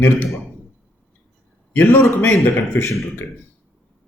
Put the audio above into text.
நிறுத்தலாம். எல்லோருக்குமே இந்த கன்ஃபியூஷன் இருக்கு.